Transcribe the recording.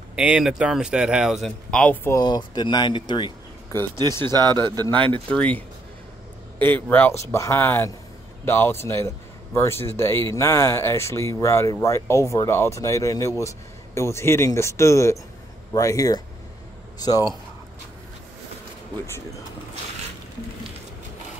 And the thermostat housing off of the 93, because this is how the 93, it routes behind the alternator versus the 89 actually routed right over the alternator, and it was hitting the stud right here. So, which is